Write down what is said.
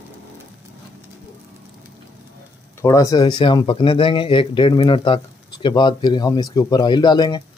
थोड़ा सा इसे हम पकने देंगे 1-1.5 मिनट तक। उसके बाद फिर हम इसके ऊपर ऑयल डालेंगे।